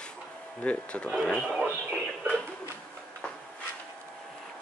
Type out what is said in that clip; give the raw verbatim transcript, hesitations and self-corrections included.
で、ちょっと待ってね。